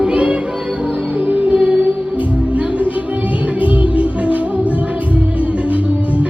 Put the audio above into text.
தீர்வு உண்டு, நம்பிக்கை வீண் போகாது.